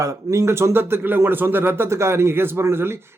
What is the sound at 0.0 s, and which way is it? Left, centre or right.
Speech, right.